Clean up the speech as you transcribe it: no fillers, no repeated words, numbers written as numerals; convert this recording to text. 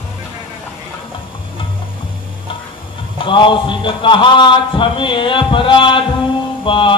कौशिक कहा क्षमे अपराधू।